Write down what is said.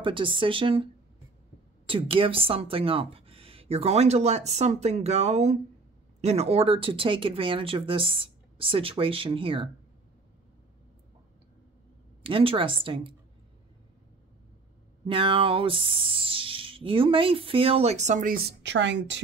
A decision to give something up. You're going to let something go in order to take advantage of this situation here. Interesting. Now, you may feel like somebody's trying